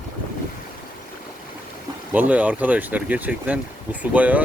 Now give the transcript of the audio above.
Vallahi arkadaşlar gerçekten bu su bayağı